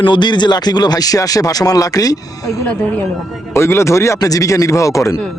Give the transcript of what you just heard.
নদীর যে লাকড়িগুলো ভাসিয়ে আসে, ভাসমান লাকড়ি, ওইগুলো ধরি আমরা। ওইগুলো ধরিয়ে আপনি জীবিকা নির্বাহ করেন।